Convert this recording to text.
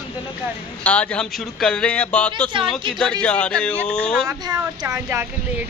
आज हम शुरू कर रहे हैं। बात तो सुनो, किधर जा रहे हो? खराब है और चांद जाकर लेट।